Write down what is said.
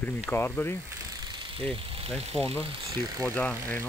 Primi cordoli e là in fondo si può già, e non